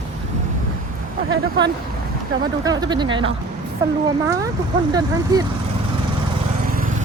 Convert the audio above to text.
โอเคทุกคน เดี๋ยวมาดูกันว่าจะเป็นยังไงเนาะสลัวมากทุกคนเดินทางผิด